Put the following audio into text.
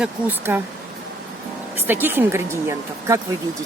Закуска с таких ингредиентов, как вы видите.